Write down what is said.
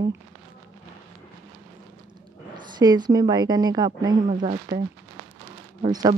Says में bye करने का अपना ही मज़ा आता है और सब।